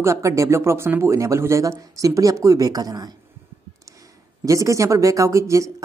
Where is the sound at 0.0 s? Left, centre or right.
Right.